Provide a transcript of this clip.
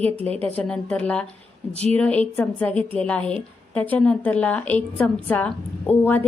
घेतले. त्याच्यानंतरला जिरं 1 चमचा घेतलेला आहे. त्याच्यानंतरला 1 चमचा ओवा.